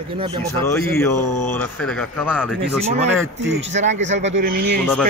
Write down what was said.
Ci sarò io, Raffaele Caccavale, Tino Simonetti. Ci sarà anche Salvatore Minieri.